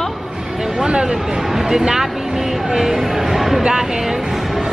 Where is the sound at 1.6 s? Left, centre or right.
Centre.